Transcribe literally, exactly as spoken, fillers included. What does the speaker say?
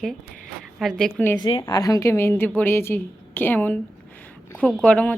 আর দেখুন এসে আরামকে মেহেন্দি পরিয়েছি, কেমন খুব গরম।